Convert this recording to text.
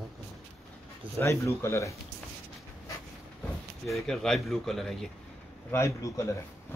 राई blue colour है, ये देखिए राई ब्लू कलर है, ये राई ब्लू कलर है।